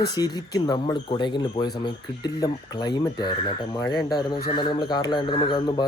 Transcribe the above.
ശരിക്കും നമ്മൾ കൊടൈക്കനാലിൽ പോയ സമയം കിടിലം ക്ലൈമറ്റ് ആയിരുന്നു കേട്ടോ. മഴ ഉണ്ടായിരുന്നു, പക്ഷേ എന്നാലും നമ്മൾ കാറിലായതുകൊണ്ട് നമുക്കതൊന്നും.